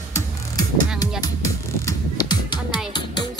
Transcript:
Hàng Nhật. Con này.